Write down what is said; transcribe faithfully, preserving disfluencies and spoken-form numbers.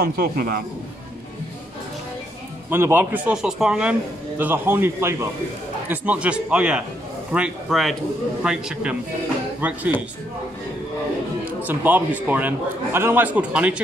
I'm talking about. When the barbecue sauce starts pouring in, there's a whole new flavour. It's not just, oh yeah, great bread, great chicken, great cheese. Some barbecue's pouring in. I don't know why it's called honey chicken.